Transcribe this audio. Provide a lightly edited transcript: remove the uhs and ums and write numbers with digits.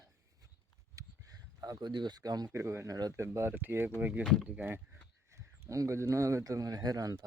આખો દિવસ કામ કર્યું હોય ને રાતે 12થી 1 વાગ્યા સુધી કાંઈ ઊંઘ જ ન આવે તો મને હેરાન.